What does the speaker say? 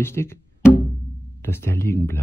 Wichtig, dass der liegen bleibt.